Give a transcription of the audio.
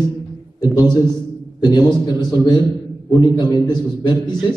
Entonces teníamos que resolver únicamente sus vértices.